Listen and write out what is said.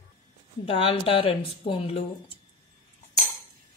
డాల్డా 2 స్పూన్లు.